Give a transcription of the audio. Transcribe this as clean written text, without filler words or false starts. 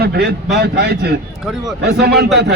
ભેદભાવ થાય છે, અસમાનતા થાય.